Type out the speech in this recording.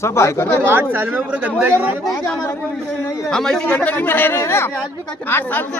8 साल में पूरा गंदगी। हम ऐसी गंदगी में रह रहे हैं ना 8 साल से।